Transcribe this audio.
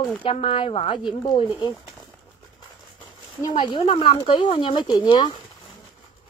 Trăm mai Võ Diễm Bùi nè em. Nhưng mà dưới 55 kg thôi nha mấy chị nha.